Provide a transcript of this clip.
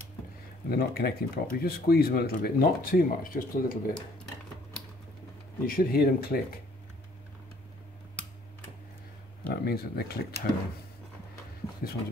and they're not connecting properly, just squeeze them a little bit, not too much, just a little bit. You should hear them click. That means that they're clicked home. This one's